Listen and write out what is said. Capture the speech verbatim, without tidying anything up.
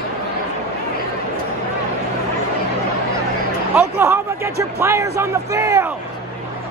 Oklahoma, get your players on the field!